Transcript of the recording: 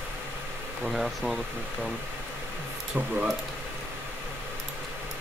What house am I looking at, Carmen? Top right.